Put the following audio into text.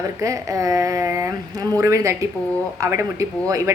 അവർക്ക് മുറിവിന് തട്ടിപ്പോവോ, അവിടെ മുട്ടിപ്പോവോ, ഇവിടെ.